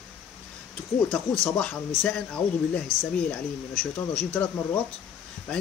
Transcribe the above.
تقول صباحا ومساء: أعوذ بالله السميع العليم من الشيطان الرجيم 3 مرات.